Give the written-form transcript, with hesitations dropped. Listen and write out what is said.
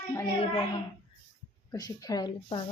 आणि हे बघा कसे खेळायला बघा.